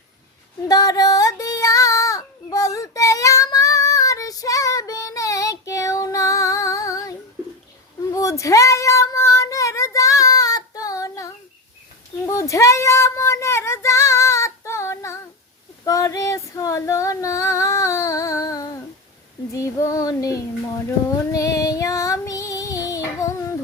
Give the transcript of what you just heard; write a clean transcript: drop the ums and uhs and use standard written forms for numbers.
দরদিয়া বলতে আমার সে বিনে কেউ নাই। বুঝে মনের যাতনা, বুঝে মনের যাতনা, করে ছলনা। জীবনে মরণে আমি বন্ধু।